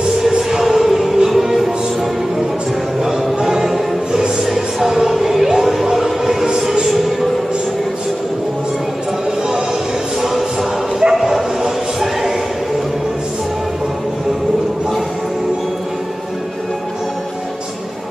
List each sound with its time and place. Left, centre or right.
0.3 s music: centre
3.3 s music: centre
5.9 s a sound: centre
6.9 s music: centre
11.0 s bow-wow: centre
12.0 s a sound: centre